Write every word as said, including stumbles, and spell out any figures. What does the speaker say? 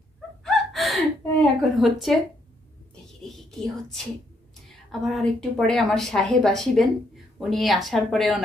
এখন হচ্ছে, দেখি দেখি কি হচ্ছে। আবার আরেকটু পরে আমার সাহেব আসিবেন, উনি আসার পরে।